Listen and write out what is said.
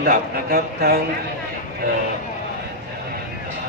ดับนะครับทั้ง